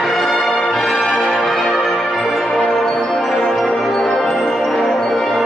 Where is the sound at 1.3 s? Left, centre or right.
Centre.